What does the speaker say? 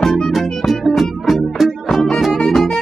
(no speech)